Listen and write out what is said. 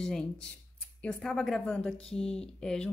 Gente, eu estava gravando aqui.